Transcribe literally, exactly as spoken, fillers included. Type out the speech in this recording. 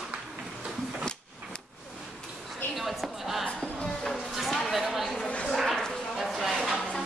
Sure you know what's going on. Just because I don't wanna use up the battery, that's why I'm.